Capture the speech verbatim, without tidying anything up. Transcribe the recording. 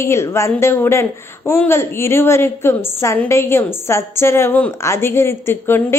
வந்தவுடன் உங்கள் இருவருக்கும் சண்டையும் சச்சரவும் அதிகரித்து கொண்டே.